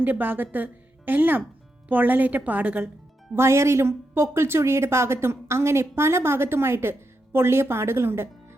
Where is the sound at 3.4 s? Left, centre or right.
Right.